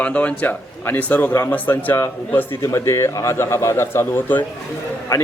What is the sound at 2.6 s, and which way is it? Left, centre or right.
A man's voice, left.